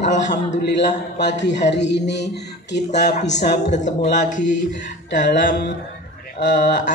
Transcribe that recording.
Alhamdulillah pagi hari ini kita bisa bertemu lagi dalam.